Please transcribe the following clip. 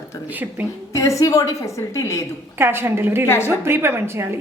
Shipping. COD facility లేదు. Cash on delivery లేదు, prepayment చేయాలి.